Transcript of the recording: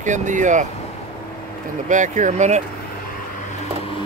In the back here a minute.